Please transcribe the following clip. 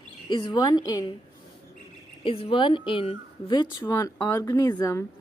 Is one in which one organism